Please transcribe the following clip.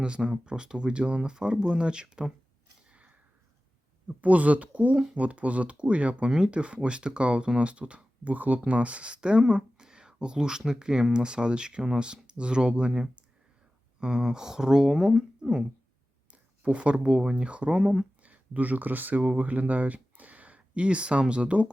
Не знаю, просто виділена фарбою начебто. По задку, от по задку я помітив, ось така от у нас тут вихлопна система. Глушники, насадочки у нас зроблені хромом, ну, пофарбовані хромом, дуже красиво виглядають. І сам задок.